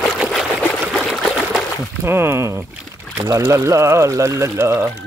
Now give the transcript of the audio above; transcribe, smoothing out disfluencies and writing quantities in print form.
La la la la la la.